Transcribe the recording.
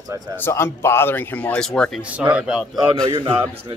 So I'm bothering him while he's working. Sorry about that. Oh, no, you're not. I'm just going to